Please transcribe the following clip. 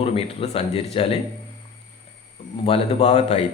Metre സഞ്ചരിച്ചാൽ വലത് ഭാഗത്തായിട്ട്.